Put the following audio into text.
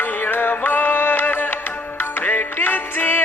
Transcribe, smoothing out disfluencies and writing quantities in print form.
मिळमळ भेटीची.